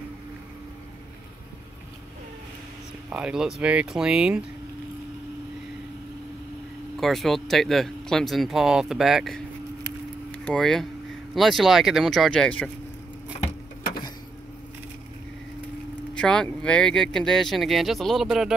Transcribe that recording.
So body looks very clean. Of course, we'll take the Clemson paw off the back for you. Unless you like it, then we'll charge extra. Trunk, very good condition. Again, just a little bit of dirt.